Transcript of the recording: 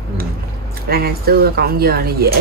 Là ngày xưa, còn giờ thì dễ.